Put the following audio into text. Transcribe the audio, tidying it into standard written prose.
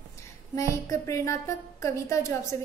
मैं एक प्रेरणात्मक कविता जो आप सभी।